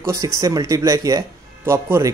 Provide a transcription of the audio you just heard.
को 6 से मल्टीप्लाई किया है तो आपको।